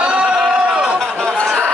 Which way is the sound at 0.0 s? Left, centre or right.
Right.